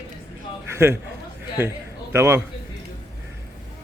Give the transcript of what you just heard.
Tamam.